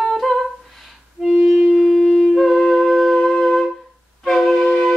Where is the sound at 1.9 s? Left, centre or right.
Centre.